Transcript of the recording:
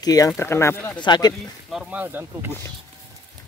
Yang terkena sakit. Normal dan trubus.